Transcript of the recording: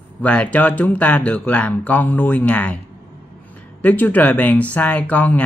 và cho chúng ta được làm con nuôi Ngài. Đức Chúa Trời bèn sai con Ngài.